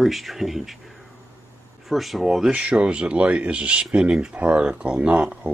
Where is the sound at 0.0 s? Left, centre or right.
Centre.